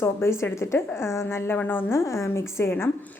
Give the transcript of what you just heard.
Soap base എടുത്തിട്ട് നല്ലവണ്ണം ഒന്ന് മിക്സ് ചെയ്യണം.